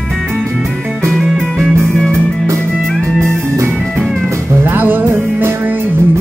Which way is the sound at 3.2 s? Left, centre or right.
Right.